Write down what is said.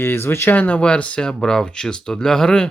І звичайна версія, брав чисто для гри.